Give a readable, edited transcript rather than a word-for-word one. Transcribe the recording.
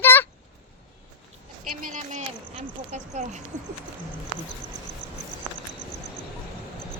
Cameraman, આમ focus કરો.